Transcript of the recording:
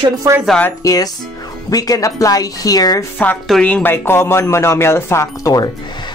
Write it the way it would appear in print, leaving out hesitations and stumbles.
For that is, we can apply here factoring by common monomial factor.